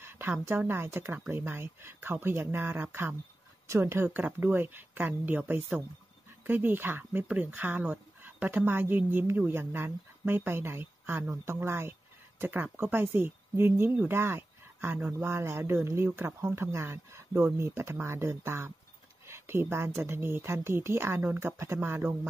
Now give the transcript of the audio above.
ถามเจ้านายจะกลับเลยไหมเขาพยักหน้ารับคำชวนเธอกลับด้วยกันเดี๋ยวไปส่ง ก็ดีค่ะไม่เปลืองค่ารถปัทมายืนยิ้มอยู่อย่างนั้นไม่ไปไหนอานนท์ต้องไล่จะกลับก็ไปสิยืนยิ้มอยู่ได้อานนท์ว่าแล้วเดินลิ้วกลับห้องทำงานโดยมีปัทมาเดินตาม ที่บ้านจันทนีทันทีที่อานนท์กับปัทมาลง